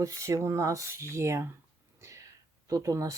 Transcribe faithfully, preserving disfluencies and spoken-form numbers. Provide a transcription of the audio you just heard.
Ось у нас є. Тут у нас.